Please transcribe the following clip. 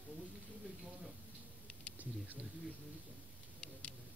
Интересно.